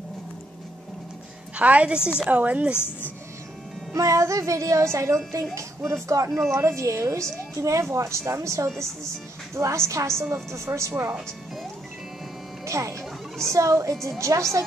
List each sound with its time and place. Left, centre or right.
1.6 s a woman's voice: centre
2.7 s speech: left
3.9 s a woman's voice: right
12.6 s music: right
13.5 s a woman's voice: right